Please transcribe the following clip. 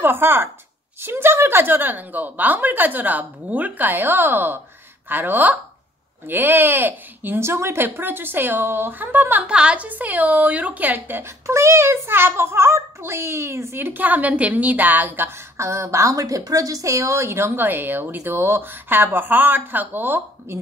A heart. 심장을 가져라는 거, 마음을 가져라. 뭘까요? 바로 예, 인정을 베풀어 주세요. 한 번만 봐주세요. 이렇게 할 때 please have a heart, please. 이렇게 하면 됩니다. 그러니까 마음을 베풀어 주세요. 이런 거예요. 우리도 have a heart 하고.